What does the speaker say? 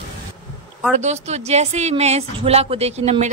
और दोस्तों जैसे ही मैं इस झूला को देखी ना, मेरे